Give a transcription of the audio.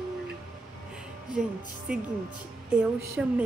Gente, seguinte, eu chamei.